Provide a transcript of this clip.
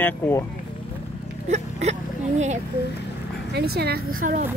กู แง่กู อันนี้ชนะคือเข้ารอบ